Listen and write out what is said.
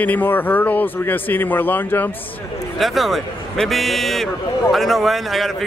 Any more hurdles? We're going to see any more long jumps? Definitely. Maybe, I don't know when, I gotta figure.